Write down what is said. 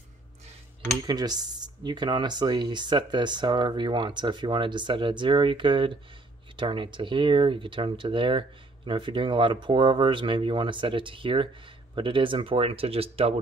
And you can honestly set this however you want. So if you wanted to set it at 0, you could. You could turn it to here, you could turn it to there. You know, if you're doing a lot of pour overs, maybe you want to set it to here. But it is important to just double